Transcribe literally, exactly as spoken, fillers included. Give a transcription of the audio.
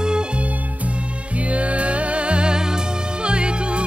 Que é feito.